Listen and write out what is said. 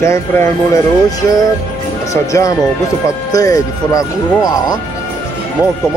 Sempre al Moulin Rouge assaggiamo questo pâté di foie gras molto.